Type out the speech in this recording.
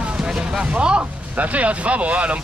来200。来，最后一包无啊，两。